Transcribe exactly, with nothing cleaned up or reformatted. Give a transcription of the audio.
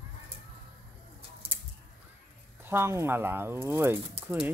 ថងអាឡាអើយឃើញ។